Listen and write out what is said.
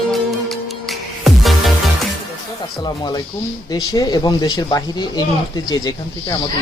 দর্শক আসসালামু আলাইকুম। দেশে এবং দেশের বাহিরে এই মুহূর্তে যে যেখান থেকে আমাদের